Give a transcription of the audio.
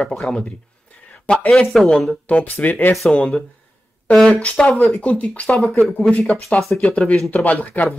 Vai para o Real Madrid. Pá, é essa onda, estão a perceber? É essa onda. Gostava que o Benfica apostasse aqui outra vez no trabalho de Ricardo.